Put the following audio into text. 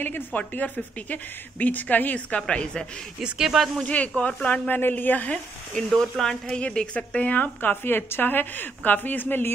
लेकिन 40 और 50 के बीच का ही इसका प्राइस है। इसके बाद मुझे एक और प्लांट मैंने लिया है, इंडोर प्लांट है, ये देख सकते हैं आप, काफ़ी अच्छा है, काफ़ी इसमें।